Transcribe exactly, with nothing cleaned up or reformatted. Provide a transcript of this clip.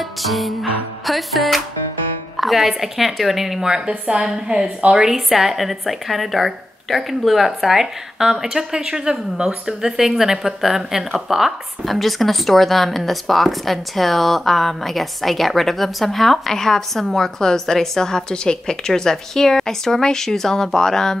Perfect. You guys, I can't do it anymore. The sun has already set and it's like kind of dark, dark and blue outside. Um, I took pictures of most of the things and I put them in a box. I'm just gonna store them in this box until um, I guess I get rid of them somehow. I have some more clothes that I still have to take pictures of here. I store my shoes on the bottom.